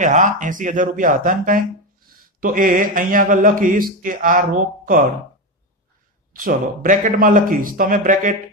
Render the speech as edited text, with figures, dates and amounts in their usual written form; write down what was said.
હા, 80,000 રૂપિયા હતા ને કાંઈ. તો એ અહીંયા આગળ લખીશ કે આ રોકડ. ચલો, બ્રેકેટમાં લખીશ, તમે બ્રેકેટ.